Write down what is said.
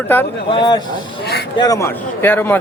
গরুটার? 13 মাস। 13 মাস।